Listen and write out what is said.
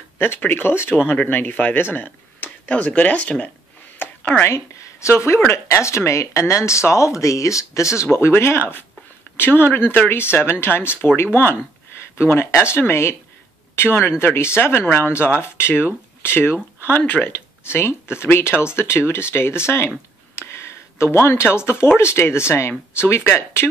That's pretty close to 195, isn't it? That was a good estimate. All right, so if we were to estimate and then solve these, this is what we would have. 237 times 41. If we want to estimate, 237 rounds off to 200. See, the 3 tells the 2 to stay the same. The 1 tells the 4 to stay the same. So we've got